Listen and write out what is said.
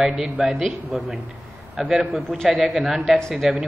Provided by the government. अगर कोई पूछा जाए कि non tax revenue.